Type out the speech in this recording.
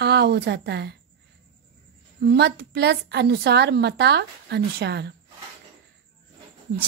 आ हो जाता है। मत प्लस अनुसार मता अनुसार।